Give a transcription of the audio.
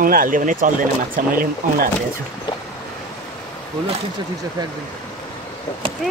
औँला हालिदियो भने चल्दैन माछा, मैले औँला हालिदिएको छु। ल ठिक छ, ठिक छ, फ्याँक्दिनु।